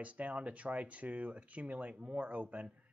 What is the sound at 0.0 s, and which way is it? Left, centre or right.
Speech, right.